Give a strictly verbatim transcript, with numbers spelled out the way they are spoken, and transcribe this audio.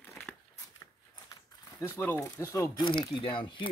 This little, this little doohickey down here.